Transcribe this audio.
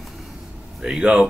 There you go.